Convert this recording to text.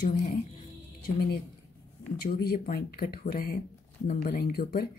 जो भी ये पॉइंट कट हो रहा है नंबर लाइन के ऊपर।